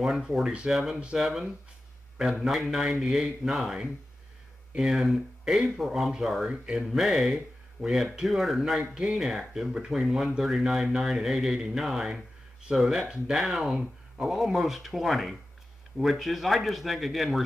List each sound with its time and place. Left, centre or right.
0.0 s speech: centre
2.7 s speech: centre
4.7 s speech: centre
6.5 s speech: centre
6.9 s speech: centre
8.6 s speech: centre